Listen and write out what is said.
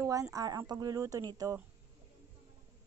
1 hour ang pagluluto nito.